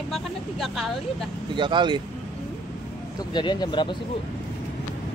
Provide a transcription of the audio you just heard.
Makannya 3 kali dah. 3 kali. Itu kejadian jam berapa sih, Bu?